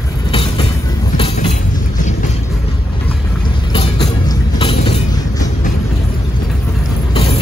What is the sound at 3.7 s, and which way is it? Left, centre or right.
Music, centre.